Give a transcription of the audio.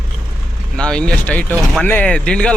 ನಾವು ಹಿಂಗೆ ಸ್ಟ್ರೈಟು ಮೊನ್ನೆ ದಿಂಡ್ಗಲ್.